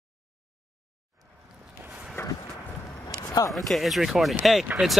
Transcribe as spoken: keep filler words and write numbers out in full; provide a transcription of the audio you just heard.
Oh, okay, it's recording. Hey, it's